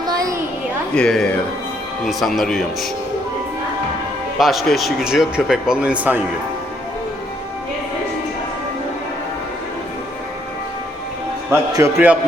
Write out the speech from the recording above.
Yiyor. Yeah. İnsanlar yiyormuş. Başka işi gücü yok, köpek balığı insan yiyor. Bak köprü yapmış.